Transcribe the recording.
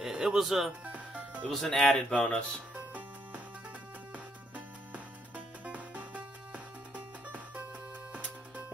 It was an added bonus.